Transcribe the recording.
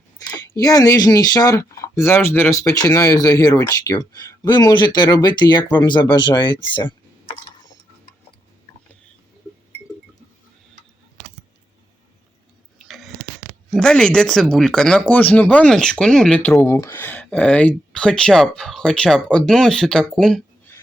Я нижній шар завжди розпочинаю з огірочків. Ви можете робити, як вам забажається. Далі йде цибулька. На кожну баночку, ну, літрову, хоча б одну ось таку.